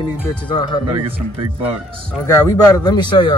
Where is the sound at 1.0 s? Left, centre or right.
Centre.